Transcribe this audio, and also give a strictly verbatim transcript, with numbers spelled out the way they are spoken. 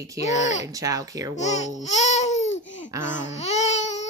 Care and child care woes. Um,